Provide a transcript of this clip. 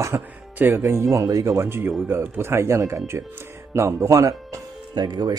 这个跟以往的一个玩具有一个不太一样的感觉。那我们的话呢，来给各位。